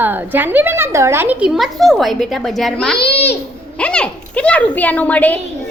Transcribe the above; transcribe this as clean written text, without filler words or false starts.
જાનવીબેન, આ દડાની કિંમત શું હોય બેટા બજારમાં? હે ને, કેટલા રૂપિયાનો મળે?